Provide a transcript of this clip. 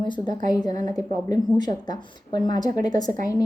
सुद्धा काही जणांना ते प्रॉब्लेम होऊ शकता, पण माझ्याकडे तसं काही नाही.